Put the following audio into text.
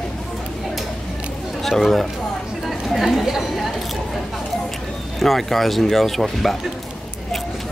Let's have a look. Alright guys and girls, welcome back.